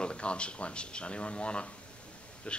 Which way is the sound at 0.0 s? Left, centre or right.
Left.